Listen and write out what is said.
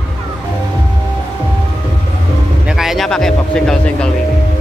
Ini kayaknya pakai box single-single ini.